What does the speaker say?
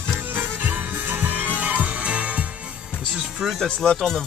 This is fruit that's left on the